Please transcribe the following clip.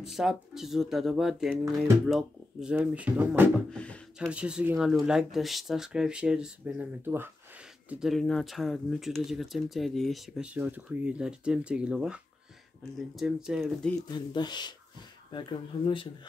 གསརཔ་ཅིག་བཟོ་ད་དོ་པ། ཏེ་ཨ་ནི་ངེའི་བི་ལོག་བཟོ་མི་ཤེས་དོ་མ་པ། ཆ་རོགས་ཁྱེད་ཚུ་གིས་ང་ལུ་ལའིཀ་དང་སབ་སི་ཀ་རའིབ་ཤེར་འདི་ཚུ་འབད་གནང་མི་བཏུབ་པ། ཏེ་ད་རིས་ནཱ་ཆ་ནུ་གཅུང་དང་གཅིག་ཁར་རྩེདམོ་རྩེ་སྟེ་ཡོད་ཟེར། ག་ཅི་ཟེར་བ་ཅིན་ཁོ་གིས་ད་རིས་རྩེདམོ་རྩེ་གེ་ལོ་པ། ཨ་ནི་རྩེདམོ་རྩེ་སྦེ་འདི་ད་བེཀ་གྲའུནཌ་ཧོམ་ལོ་ཤ་ན།